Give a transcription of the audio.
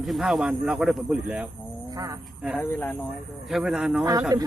35 วันเราก็ได้ผลผลิตแล้ว ค่ะ ใช้เวลาน้อยด้วย ใช้เวลาน้อย